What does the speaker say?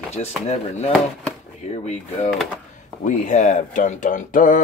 You just never know. Here we go. We have dun dun dun.